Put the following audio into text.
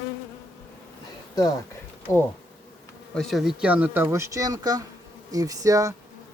Так, о, ось відтягнута вощинка і вся.